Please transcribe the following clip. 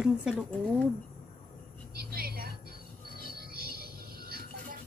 Sa loob.